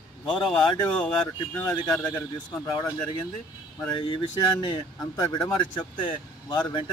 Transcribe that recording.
గౌరవ ఆర్డీఓ గారు ట్రిబ్యునల్ అధికారి దగ్గరకు తీసుకొని రావడం జరిగింది. మరి ఈ విషయాన్ని అంతా విడమరి చెప్తే వారు వెంటనే.